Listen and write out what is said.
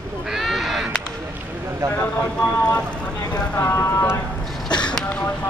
なんであんな阪急と近鉄が。